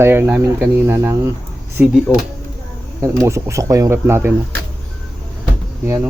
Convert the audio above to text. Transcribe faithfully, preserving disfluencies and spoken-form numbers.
Tire namin kanina ng C D O. Yan, umusok-usok pa yung rep natin. No? Yan, no?